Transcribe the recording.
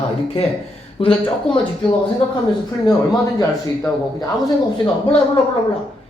이렇게 우리가 조금만 집중하고 생각하면서 풀면 얼마든지 알 수 있다고. 그냥 아무 생각 없으니까 몰라 몰라 몰라 몰라.